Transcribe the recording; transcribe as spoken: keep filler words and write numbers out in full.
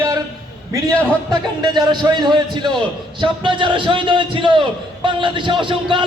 মিডিয়ার হত্যাকাণ্ডে যারা শহীদ হয়েছিল, শাপলা যারা শহীদ হয়েছিল, বাংলাদেশে অসংখ্য।